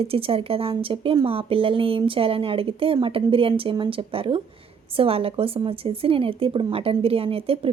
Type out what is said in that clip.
తెచ్చిచ్చారు కదా అని చెప్పి మా పిల్లల్ని ఏం చేయాలని అడిగితే మటన్ బిర్యానీ చేయమని చెప్పారు. సో వాళ్ళ కోసం వచ్చేసి నేనైతే ఇప్పుడు మటన్ బిర్యానీ అయితే.